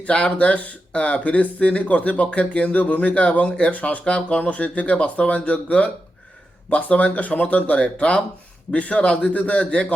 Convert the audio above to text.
চার দেশ ফিলিস্তিনি কর্তৃপক্ষের কেন্দ্রীয় ভূমিকা এবং এর সংস্কার কর্মসূচিকে বাস্তবায়নকে সমর্থন করে। ট্রাম্প বিশ্ব রাজনীতিতে যে